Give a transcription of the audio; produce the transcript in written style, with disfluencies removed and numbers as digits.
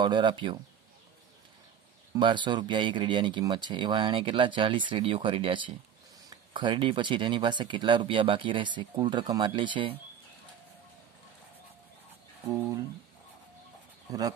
Order આપ્યો. 1200 રૂપિયા એક રેડિયાની કિંમત છે. એવા એણે કેટલા? 40 રેડિયો ખરીદ્યા છે. ખરીદી પછી તેની પાસે કેટલા રૂપિયા બાકી રહેશે? કુલ રકમ આટલી છે. કુલ.